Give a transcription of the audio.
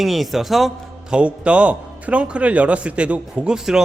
있어서 더욱더 트렁크를 열었을 때도 고급스러운.